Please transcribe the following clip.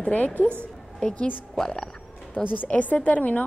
Entre x, x cuadrada. Entonces, este término